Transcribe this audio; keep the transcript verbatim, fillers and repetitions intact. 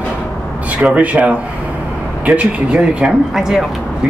Discovery Channel. Get your, you got your camera? I do.